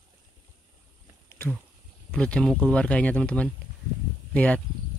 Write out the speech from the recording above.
Tuh, belutnya mau keluar kayaknya teman-teman. Lihat.